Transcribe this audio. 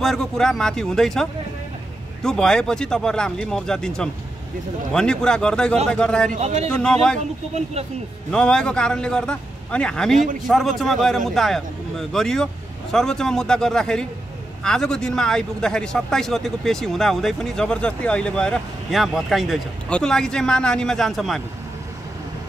तपाईँहरूको कुरा माथि हुँदैछ, त्यो भएपछि तपाईँहरूलाई हामीले मुआब्जा दिन्छौँ भन्ने कुरा गर्दै गर्दै गर्दाखेरि त्यो नभएको कारणले गर्दा अनि हामी सर्वोच्चमा गएर मुद्दा गरियो। सर्वोच्चमा मुद्दा गर्दाखेरि आजको दिनमा आइपुग्दाखेरि 27 गतेको पेशी हुँदा हुँदै पनि जबरजस्ती अहिले गएर यहाँ भत्काइँदैछ। त्यसको लागि चाहिँ मानहानीमा जान्छौँ हामी।